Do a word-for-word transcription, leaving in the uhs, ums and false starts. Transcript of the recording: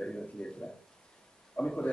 Jött létre. Amikor